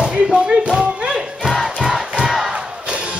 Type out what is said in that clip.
一统一统一。